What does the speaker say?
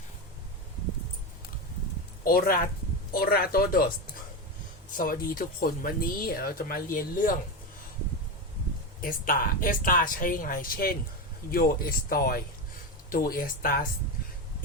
Hola a todos สวัสดีทุกคนวันนี้เราจะมาเรียนเรื่อง Estar Estar ใช้ยังไง เช่น Yo estoy, tú estás.